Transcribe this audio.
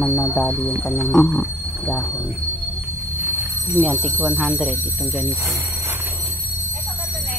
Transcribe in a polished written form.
Madali yung kanyang dahon. Yan, tig 100 itong ganito.